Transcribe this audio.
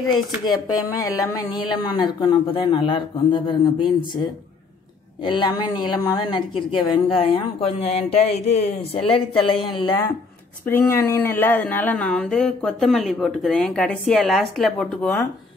ரைஸுக்கு எப்பயுமே எல்லாமே நீளமாக நறுக்கணும், அப்போ தான் நல்லாயிருக்கும். இந்த பாருங்கள், பீன்ஸு எல்லாமே நீளமாக தான் நறுக்கியிருக்கேன். வெங்காயம் கொஞ்சம் என்கிட்ட இது செல்லரி தலையும் இல்லை, ஸ்ப்ரிங் ஆனியன் இல்லை, அதனால நான் வந்து கொத்தமல்லி போட்டுக்கிறேன். கடைசியாக லாஸ்ட்டில் போட்டுக்குவோம்.